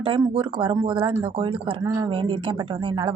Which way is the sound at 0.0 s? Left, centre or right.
Centre.